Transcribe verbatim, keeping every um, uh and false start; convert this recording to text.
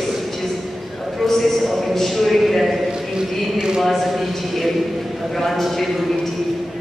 Which is a process of ensuring that indeed there was a B G M, a branch general meeting.